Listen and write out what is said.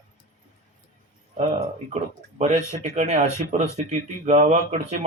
इकडं बऱ्याचशा ठिकाणी अशी परिस्थिती ती गावाकडचे.